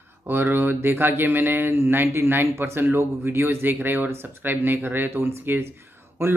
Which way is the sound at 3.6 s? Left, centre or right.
Right.